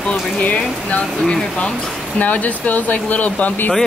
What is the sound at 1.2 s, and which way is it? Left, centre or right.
Speech, centre.